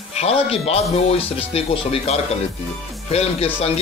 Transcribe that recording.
हालांकि बाद में वो इस रिश्ते को स्वीकार कर लेती है। फिल्म के संगीत।